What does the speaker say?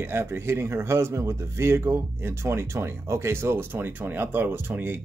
After hitting her husband with the vehicle in 2020. Okay, so it was 2020. I thought it was 2018.